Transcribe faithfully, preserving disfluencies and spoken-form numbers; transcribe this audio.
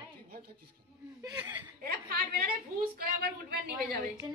তুই ভয় খাচ্ছিস কেন? এরা ফাটবে না রে, ফুস করে আবার উঠবে আর নিভে যাবে।